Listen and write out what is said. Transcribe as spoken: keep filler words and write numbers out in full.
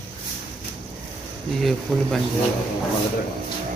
ये फुल बन जाएगा।